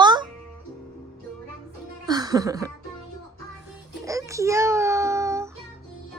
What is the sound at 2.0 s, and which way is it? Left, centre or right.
Music, centre.